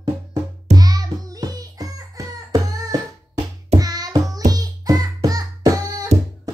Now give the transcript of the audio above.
Adelie, Adelie.